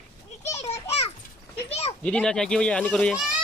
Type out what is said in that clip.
દીદી નાથી આગી હોય, આની કરું.